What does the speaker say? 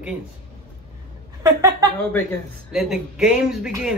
Begins. No begins. Let the games begin.